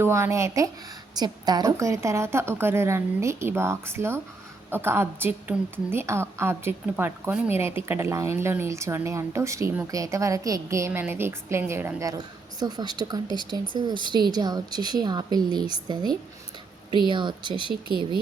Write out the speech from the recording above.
అని అయితే చెప్తారు. ఒకరి తర్వాత ఒకరు రండి, ఈ బాక్స్లో ఒక ఆబ్జెక్ట్ ఉంటుంది, ఆ ఆబ్జెక్ట్ని పట్టుకొని మీరైతే ఇక్కడ లైన్లో నిల్చోండి అంటూ శ్రీముఖి అయితే వారికి గేమ్ అనేది ఎక్స్ప్లెయిన్ చేయడం జరుగుతుంది. So first contestants Sreeja వచ్చేసి ఆపిల్ తీస్తుంది, ప్రియా వచ్చేసి కివి.